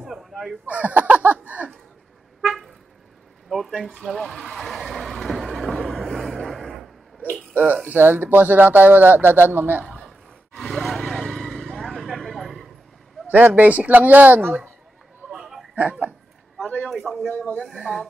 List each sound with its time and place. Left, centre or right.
0.0 s fowl: centre
0.7 s speech: right
2.4 s vehicle: centre
7.5 s speech: right
9.9 s a sound: centre
12.2 s vehicle: centre
13.3 s speech: right
15.3 s a sound: centre
15.7 s speech: right
17.3 s speech: left
17.9 s speech: left